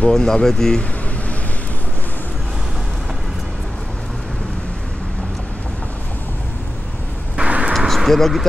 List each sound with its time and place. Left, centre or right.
0.0 s speech: centre
7.3 s vehicle: right
7.7 s a sound: centre